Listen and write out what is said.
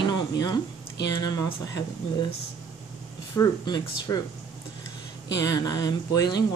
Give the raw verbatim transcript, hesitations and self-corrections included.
Oatmeal, and I'm also having this fruit, mixed fruit. And I'm boiling